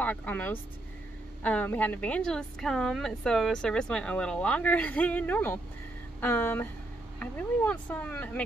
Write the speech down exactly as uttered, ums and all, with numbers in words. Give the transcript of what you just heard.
Almost. Um, we had an evangelist come, so service went a little longer than normal. Um, I really want some.